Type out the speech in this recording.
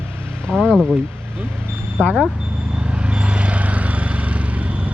টাকা গেল কই? টাকা?